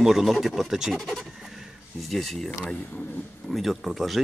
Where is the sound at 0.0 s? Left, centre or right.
Centre.